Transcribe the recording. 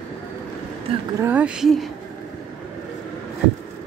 Фотографии.